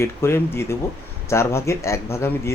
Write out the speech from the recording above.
করে আমি দিয়ে দেবো। 4 ভাগের 1 ভাগ আমি দিয়ে।